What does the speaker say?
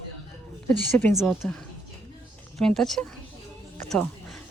25 zł. Pamiętacie? Kto?